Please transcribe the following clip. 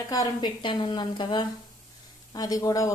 కారం పెట్టానన్నాను కదా, అది కూడా.